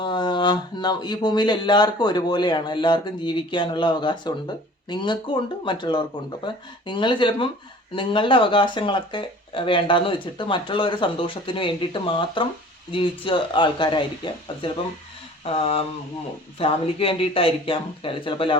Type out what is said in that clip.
ഈ ഭൂമിയിൽ എല്ലാവർക്കും ഒരുപോലെയാണ്, എല്ലാവർക്കും ജീവിക്കാനുള്ള അവകാശമുണ്ട്, നിങ്ങൾക്കും ഉണ്ട്, മറ്റുള്ളവർക്കും ഉണ്ട്. അപ്പം നിങ്ങൾ ചിലപ്പം നിങ്ങളുടെ അവകാശങ്ങളൊക്കെ വേണ്ടാന്ന് വെച്ചിട്ട് മറ്റുള്ളവരുടെ സന്തോഷത്തിന് വേണ്ടിയിട്ട് മാത്രം ജീവിച്ച ആൾക്കാരായിരിക്കാം. അത് ചിലപ്പം ഫാമിലിക്ക് വേണ്ടിയിട്ടായിരിക്കാം, ചിലപ്പോൾ.